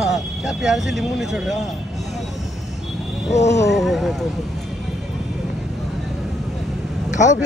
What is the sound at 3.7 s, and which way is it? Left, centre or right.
Speech, centre.